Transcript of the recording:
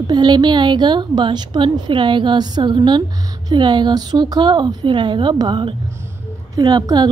पहले में आएगा बाष्पन, फिर आएगा संघनन, फिर आएगा सूखा और फिर आएगा बाढ़। फिर आपका।